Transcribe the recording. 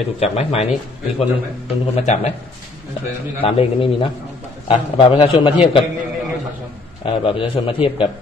ถูกจับไหมหมายนี้มีคนมาจับไหม ไม่เคยนะพี่นะ ตามเลขนี้ไม่มีนะ อ่ะบัตรประชาชนมาเทียบกับ บัตรประชาชนมาเทียบกับ